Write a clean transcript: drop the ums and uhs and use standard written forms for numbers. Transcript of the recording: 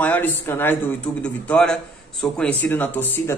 Maiores canais do YouTube do Vitória. Sou conhecido na torcida.